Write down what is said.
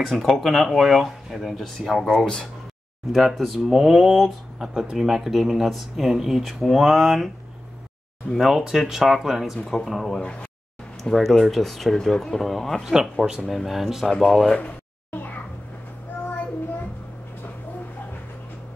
Some coconut oil and then just see how it goes. Got this mold. I put 3 macadamia nuts in each one. Melted chocolate. I need some coconut oil. Regular, just Trader Joe's coconut oil. I'm just gonna pour some in, man. Just eyeball it.